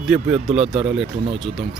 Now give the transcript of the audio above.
ఎద్దుల ధరలు ఎట్లున్నాయో చూద్దాం.